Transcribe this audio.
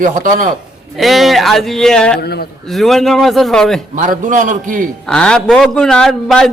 হতনত? আজিয়া জুমার নামাজর ফরে। মারেদ্দুন অনর কি? আঁর বউগুন, আঁর ভাই।